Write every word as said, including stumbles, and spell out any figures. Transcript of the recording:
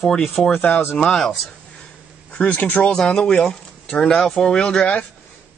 forty-four thousand miles. Cruise controls on the wheel, turn dial four-wheel drive.